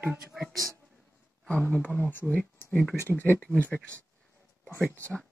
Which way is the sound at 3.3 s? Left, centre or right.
Centre.